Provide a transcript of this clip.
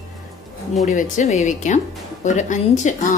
മൂടി വെച്ച് വേവിക്കാം. ഒരു 5-6.